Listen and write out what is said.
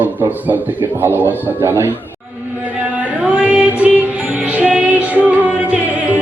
অন্তরস্থল থেকে ভালোবাসা জানাই। আমরা রয়েছি সেই সূর্যের।